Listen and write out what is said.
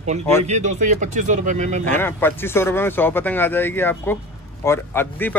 और देखिए दोस्तों ये 2500 रुपए में है ना, 2500 रुपए में 100 पतंग आ जाएगी आपको। और अद्दी।